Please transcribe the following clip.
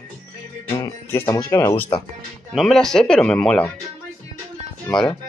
Tío, esta música me gusta. No me la sé, pero me mola. ¿Vale?